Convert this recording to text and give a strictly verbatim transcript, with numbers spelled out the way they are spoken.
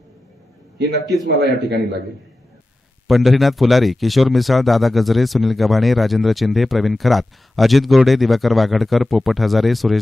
ही नक्कीच मला या ठिकाणी लागेल. पंढरीनाथ फुलारी, किशोर मिसाळ, दादा गजरे, सुनील गव्हाणे, राजेंद्र चिंधे, प्रवीण खरात, अजित गोरडे, दिवाकर वाघडकर, पोपट हजारे, सुरेश.